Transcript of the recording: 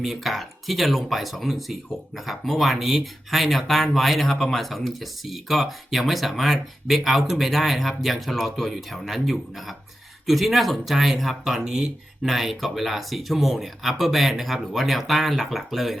มีโอกาสที่จะลงไป 2146 นะครับ เมื่อวานนี้ให้แนวต้านไว้นะครับ ประมาณ 2174 ก็ยังไม่สามารถ break out ขึ้นไปได้นะครับ ยังชะลอตัวอยู่แถวนั้นอยู่นะครับ จุดที่น่าสนใจนะครับ ตอนนี้ในกรอบเวลา 4 ชั่วโมงเนี่ย upper band นะครับ หรือว่าแนวต้านหลักๆ เลย